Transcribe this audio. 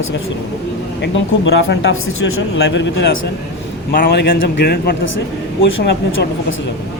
কাজ শুরু করবো। একদম খুব rough and tough situation, লাইফের ভিতরে আছেন, মারামারি গ্যাঞ্জাম, গ্রেনেড মারতেছে, ওই সময় আপনি হচ্ছে অটো ফোকাসে যাবেন।